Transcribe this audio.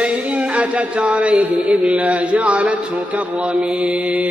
أتت عليه إلا جعلته كالرميم.